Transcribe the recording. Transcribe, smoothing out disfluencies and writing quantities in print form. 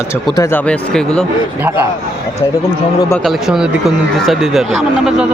আচ্ছা, কোথায় যাবে আজকে এগুলো? ঢাকা। আচ্ছা, এরকম সংগ্রহ বা কালেকশনের দিকে নিতে চাই দিয়ে যাবে। আমার নাম্বার।